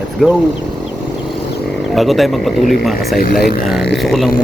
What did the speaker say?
Let's go! Bago tayo magpatuloy mga ka-sideline, gusto ko lang